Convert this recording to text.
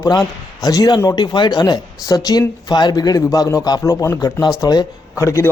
ઉપરાંત હજીરા નોટિફાઈડ અને Sachin fire brigade વિભાગનો કાફલો પણ ઘટના સ્થળે ખડકી દેવામાં.